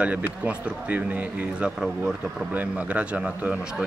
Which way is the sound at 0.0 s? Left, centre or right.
Centre.